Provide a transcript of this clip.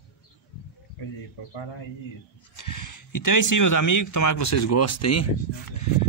Olha, pra parar aí. Então é isso aí, meus amigos. Tomara que vocês gostem aí.